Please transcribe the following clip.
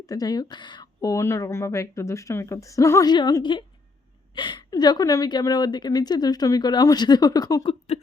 তো যাই হোক, ও অন্যরকমভাবে একটু দুষ্টুমি করতেছিল আমার সঙ্গে। যখন আমি ক্যামেরা ওর দিকে নিচ্ছি, দুষ্টুমি করে আমার সাথে ওরকম করতেছে।